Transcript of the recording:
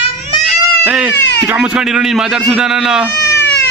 ಏ, ಚಿಕ್ಕ ಮುಚ್ಕೊಂಡಿರು, ನೀನ್ ಮಾತಾಡ್ಸುದ ನಾನು.